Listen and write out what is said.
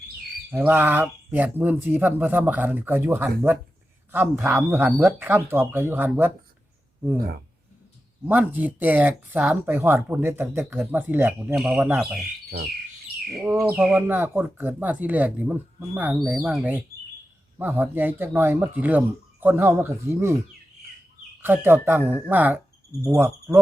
ให้ว่า 84,000 พระธรรมขันธ์นี่ก็อยู่หั่นเบิด คำถามอยู่หั่นเบิด คำตอบก็อยู่หั่นเบิด ครับ มันสิแตกฉานไปฮอดพุ้นเด้ ตั้งแต่เกิดมาทีแรกพุ้นเนี่ย ภาวนาไป ครับ โอ้ ภาวนาคนเกิดมาทีแรกนี่มันมาจั่งใดมาจั่งใด มาฮอดใหญ่จักหน่อย มันสิเริ่ม คนเฮามันก็สิมี เขาเจ้าตั้งมาบวกลบ